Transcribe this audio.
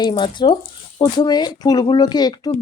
এইমাত্র। প্রথমে ফুলগুলোকে একটু।